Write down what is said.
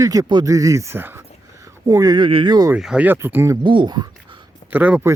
Тільки подивіться. Ой-ой-ой-ой, а я тут не був. Треба.